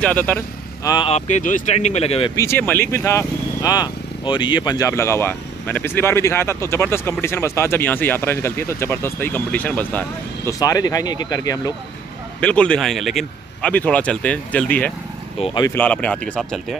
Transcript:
ज़्यादातर आपके जो स्टैंडिंग में लगे हुए हैं। पीछे मलिक भी था, हाँ, और ये पंजाब लगा हुआ है। मैंने पिछली बार भी दिखाया था, तो ज़बरदस्त कंपटीशन बजता है। जब यहाँ से यात्रा निकलती है तो ज़बरदस्त ही कंपटीशन बजता है। तो सारे दिखाएंगे एक एक करके हम लोग, बिल्कुल दिखाएंगे, लेकिन अभी थोड़ा चलते हैं, जल्दी है, तो अभी फ़िलहाल अपने हाथी के साथ चलते हैं।